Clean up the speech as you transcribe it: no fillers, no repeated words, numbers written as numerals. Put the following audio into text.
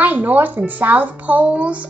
North and South Poles.